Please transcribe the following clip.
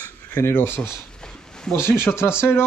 Generosos. Bolsillos traseros.